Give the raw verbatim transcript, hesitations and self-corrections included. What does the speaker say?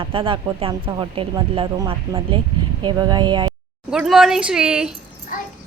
आता दाखवते आमचा हॉटेलमधला रूम आतमधले. हे बघा, हे आहे. Good morning Shri.